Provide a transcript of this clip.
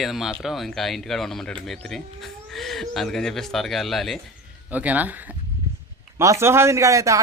మాత్రం ఇంకా ఇంటికాడ ఉండమంటాడు మేస్త్రి, అందుకని చెప్పేసి త్వరగా వెళ్ళాలి. ఓకేనా? మా సుహాస్ ఇంటికాడ అయితే.